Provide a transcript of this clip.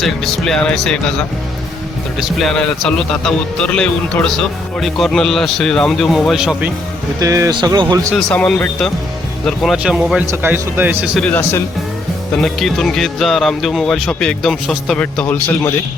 एक डिस्प्ले आणायचं एकाचा, तर डिस्प्ले आणायला चाललो. आता उतरलं येऊन थोडंसं. वाडी कॉर्नरला श्री रामदेव मोबाईल शॉपिंग, इथे सगळं होलसेल सामान भेटतं. जर कोणाच्या मोबाईलचं काहीसुद्धा एसेसरीज असेल तर नक्की इथून घेत जा. रामदेव मोबाईल शॉपिंग एकदम स्वस्त भेटतं होलसेलमध्ये.